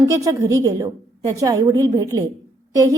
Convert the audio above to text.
संकेतच्या घरी गेलो. त्याचे आईवडील भेटले. तेही.